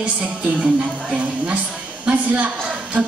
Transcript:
セッティングになっております。まずは。